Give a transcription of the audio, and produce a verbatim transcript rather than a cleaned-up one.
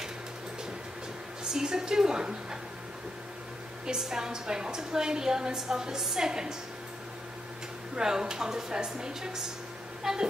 C sub two one is found by multiplying the elements of the second row of the first matrix and the